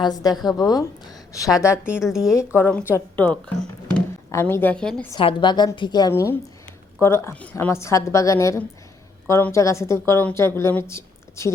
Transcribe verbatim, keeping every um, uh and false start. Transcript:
আজ দেখাবো সাদা তিল দিয়ে করমচার টক। আমি দেখেন ছাদ বাগান থেকে আমি কর আমার ছাদ বাগানের করমচা গাছে থেকে করমচাগুলো আমি ছিঁড়ে।